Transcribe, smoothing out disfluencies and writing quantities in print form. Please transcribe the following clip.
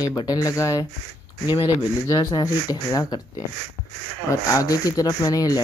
Button लगा है। ये मेरे विलेजर्स हैं, ऐसे ही टहला करते हैं। और आगे की तरफ मैंने ये।